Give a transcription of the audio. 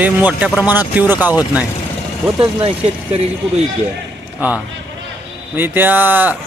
ते मोठ्या प्रमाणात तीव्र का होत नाही? होतच नाही, शेतकऱ्याची कुठं इथे आहे. हां, म्हणजे त्या.